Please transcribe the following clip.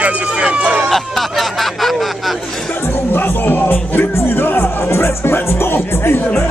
Del condado, dignidad, respeto y deber.